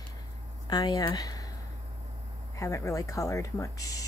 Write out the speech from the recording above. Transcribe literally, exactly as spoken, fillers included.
I uh, haven't really colored much.